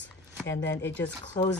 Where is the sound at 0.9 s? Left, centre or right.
Centre.